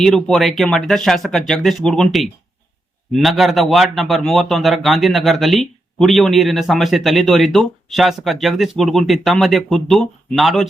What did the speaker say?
ನೀರು ಪೂರೈಕೆ ಮಾಡಿದ ಶಾಸಕ ಜಗದೀಶ್ ಗುಡಗುಂಟಿ. ನಗರದ ವಾರ್ಡ್ ನಂಬರ್ 31ರ ಗಾಂಧಿನಗರದಲ್ಲಿ ಕುಡಿಯುವ ನೀರಿನ ಸಮಸ್ಯೆ ತಲೆದೋರಿದ್ದು, ಶಾಸಕ ಜಗದೀಶ್ ಗುಡಗುಂಟಿ ತಮ್ಮದೇ ಖುದ್ದು ನಾಡೋಜ.